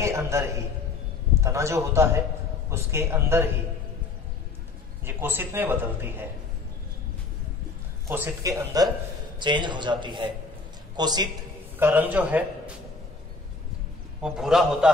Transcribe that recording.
के अंदर ही, तना जो होता है उसके अंदर ही ये कोशित में बदलती है, कोशित के अंदर चेंज हो जाती है। कोशित का रंग जो है वो भूरा होता।